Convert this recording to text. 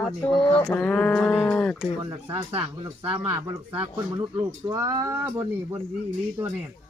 สาธุ บ่อนรักษาช้าง บ่อนรักษาม้า บ่อนรักษาคนมนุษย์โลกตัว บ่อนนี่บ่อนดีอีหลีตัวนี่